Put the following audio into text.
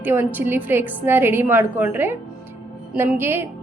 ಒಂದು chilli ಫ್ಲೇಕ್ಸ್ನ ready ಮಾಡಿಕೊಂಡ್ರೆ ನಮಗೆ.